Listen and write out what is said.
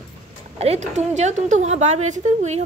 अरे तो तुम जाओ, तुम तो वहाँ बार बार ऐसे तो वही।